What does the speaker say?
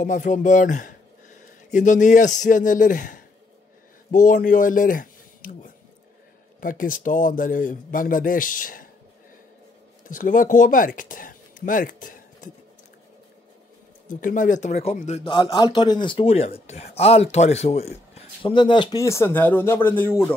Komma från Börn, Indonesien eller Borneo eller Pakistan, där det är Bangladesh. Det skulle vara K-märkt. Märkt. Då kunde man veta var det kommer. Allt har en historia, vet du. Allt har historia. Som den där spisen här, undrar vad den är gjord.